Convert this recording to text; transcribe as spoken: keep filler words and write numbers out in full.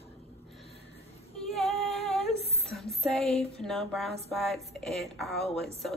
Yes, I'm safe, no brown spots at all whatsoever.